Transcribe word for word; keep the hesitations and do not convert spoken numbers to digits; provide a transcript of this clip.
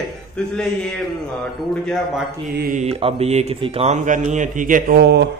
तो इसलिए ये टूट गया। बाकी अब ये किसी काम का नहीं है, ठीक है। तो।